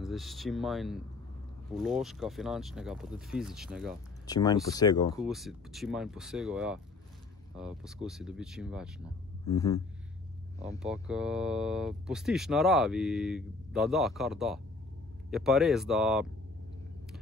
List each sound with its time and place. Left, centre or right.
0.0 s speech: centre
4.3 s speech: centre
5.1 s speech: centre
9.5 s speech: centre
10.8 s speech: centre